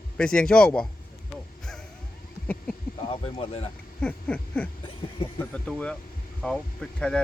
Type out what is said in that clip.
ไปเสี่ยงโชคบ่ โชค เขาเอาไปหมดเลยนะ เปิดประตูแล้วเขาปิดชายแดน